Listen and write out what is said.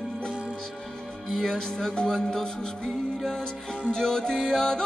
Y hasta cuando suspiras, yo te adoro.